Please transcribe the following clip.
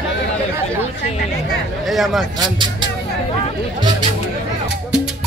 Ella más Sandra.